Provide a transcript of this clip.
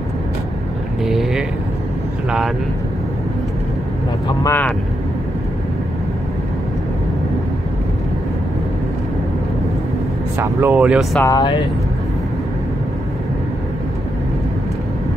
อันนี้ ร้าน ผ้าม่าน3 โลเลี้ยวซ้าย